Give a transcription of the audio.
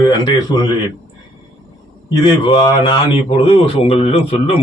அன்றைய சூழ்நிலையில். இதை நான் இப்பொழுது உங்களிடம் சொல்ல.